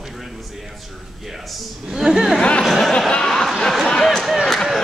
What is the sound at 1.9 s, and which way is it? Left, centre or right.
Speech, centre.